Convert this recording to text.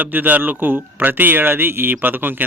లబ్ధిదారులకు ప్రతి ఏడాది ఈ పథకం కింద.